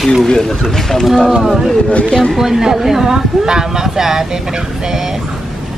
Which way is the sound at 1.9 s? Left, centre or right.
Left.